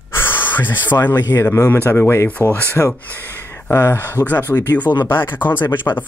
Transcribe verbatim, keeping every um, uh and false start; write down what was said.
It's finally here, the moment I've been waiting for. So, uh, looks absolutely beautiful in the back. I can't say much about the